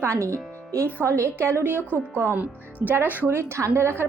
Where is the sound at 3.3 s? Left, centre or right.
Right.